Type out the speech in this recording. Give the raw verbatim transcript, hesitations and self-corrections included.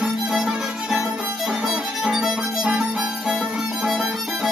(no speech)